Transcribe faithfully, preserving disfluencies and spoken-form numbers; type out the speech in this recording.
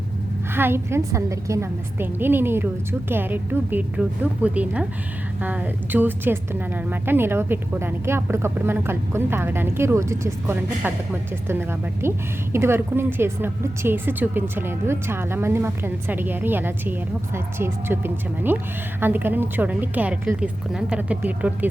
Hi friends, అందరికీ నమస్తే అండి. నేను ఈరోజు క్యారెట్, బీట్రూట్, పుదీనా జ్యూస్ చేస్తున్నాను అనమాట. నిలవ పెట్టుకోవడానికి, అప్పటికప్పుడు మనం కలుపుకొని తాగడానికి. రోజు చేసుకోవాలంటే బద్ధకం వచ్చేస్తుంది కాబట్టి ఇదివరకు నేను చేసినప్పుడు చేసి చూపించలేదు. చాలామంది మా ఫ్రెండ్స్ అడిగారు ఎలా చేయాలో ఒకసారి చేసి చూపించమని. అందుకని నేను చూడండి క్యారెట్లు తీసుకున్నాను, తర్వాత బీట్రూట్.